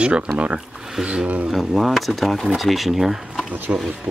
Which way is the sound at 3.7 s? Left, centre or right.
Right.